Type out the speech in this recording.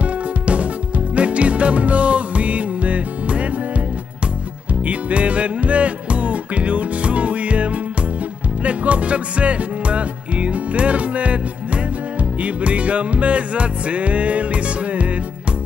Ne čitam novine, ne, ne, i TV ne uključujem, ne kopčam se na internet, ne, ne, i briga me za celi svet.